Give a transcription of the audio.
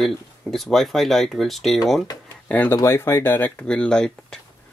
This Wi-Fi light will stay on and the Wi-Fi Direct will light.